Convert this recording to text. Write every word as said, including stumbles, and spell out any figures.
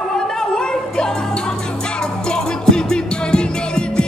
When I wake up. Gotta fuck with T P, baby.